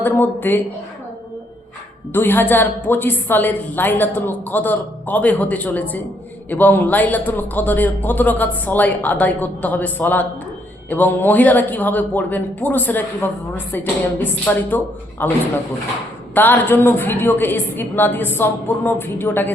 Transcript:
মধ্যে 2025 সালের লাইলাতুল কদর কবে হতে চলেছে এবং লাইলাতুল কদরের কত রকাত সলাই আদায় করতে হবে সলাত, এবং মহিলারা কিভাবে পড়বেন, পুরুষেরা কিভাবে পড়বেন, সেটা নিয়ে আমি বিস্তারিত আলোচনা করব। তার জন্য ভিডিওকে স্কিপ না দিয়ে সম্পূর্ণ ভিডিওটাকে।